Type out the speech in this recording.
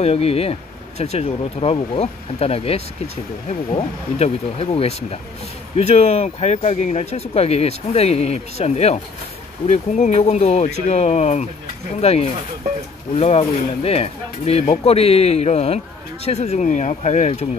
여기 전체적으로 돌아보고 간단하게 스케치도 해보고 인터뷰도 해보겠습니다. 요즘 과일 가격이나 채소 가격이 상당히 비싼데요. 우리 공공요금도 지금 상당히 올라가고 있는데 우리 먹거리 이런 채소 종류나 과일 종류.